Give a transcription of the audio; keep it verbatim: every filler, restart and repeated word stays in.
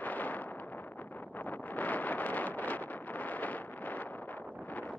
(no speech)